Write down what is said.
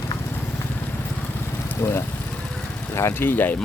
นู่นนะ สถานที่ใหญ่